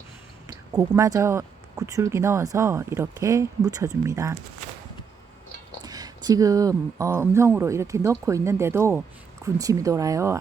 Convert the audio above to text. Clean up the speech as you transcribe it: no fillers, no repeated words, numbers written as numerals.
고구마 줄기 넣어서 이렇게 무쳐줍니다. 지금 음성으로 이렇게 넣고 있는데도 군침이 돌아요.